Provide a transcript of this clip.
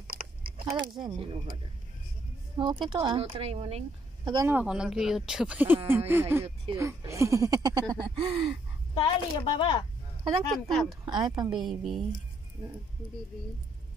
Hala, Zen. Sino hada? Okay to ah. Sino try mo ning? Nag-ano ako, nag-YouTube. Ah, yeah, YouTube. Tali, ya baba. Alang cute na to. Ay, pang baby. Baby.